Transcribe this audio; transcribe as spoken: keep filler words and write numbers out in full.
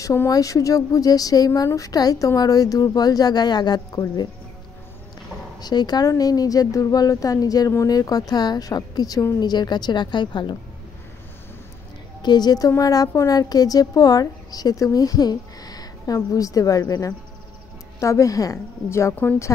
সময় সুযোগ বুঝে সেই মানুষটাই তোমার ওই দুর্বল জায়গায় আঘাত করবে। সেই কারণেই নিজের দুর্বলতা, নিজের মনের কথা সব কিছু নিজের কাছে রাখাই ভালো। কে যে তোমার আপন আর কে যে পর সে তুমি বুঝতে পারবে না। তবে হ্যাঁ, যখন।